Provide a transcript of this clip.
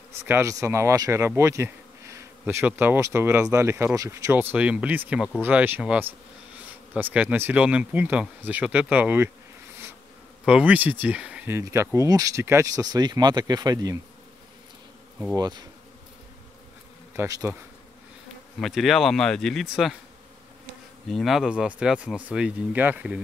Скажется на вашей работе за счет того, что вы раздали хороших пчел своим близким, окружающим вас, так сказать, населенным пунктам. За счет этого вы повысите или как улучшите качество своих маток F1. Вот. Так что материалом надо делиться. И не надо заостряться на своих деньгах или